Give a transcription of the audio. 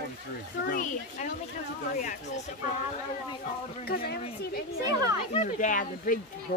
Three. I only counted three axes so far. Because I haven't seen any. Say hi. Your dad, the big.